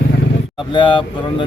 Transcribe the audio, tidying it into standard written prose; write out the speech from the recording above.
आपल्या पुरंदर.